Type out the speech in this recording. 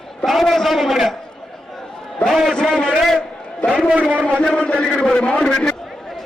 தாமசாம மாடு, தாமசாம மாடு, தர்மபுரி மாவட்டம் அதியமான் ஜல்லிக்கட்டு மாடு வெற்றி.